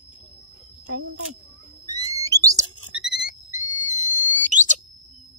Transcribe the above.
Tay.